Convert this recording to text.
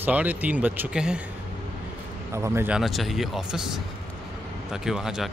3:30 बज चुके हैं। अब हमें जाना चाहिए ऑफिस, ताकि वहाँ जाके।